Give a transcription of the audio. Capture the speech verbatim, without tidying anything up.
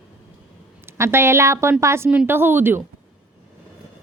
आता याला आपण पाच मिनटं होऊ देऊ.